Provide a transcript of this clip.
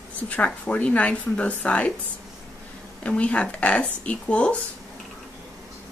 Subtract 49 from both sides, and we have S equals